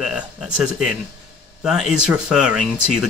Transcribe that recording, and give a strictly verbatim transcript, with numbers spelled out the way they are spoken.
There, that says in. That is referring to the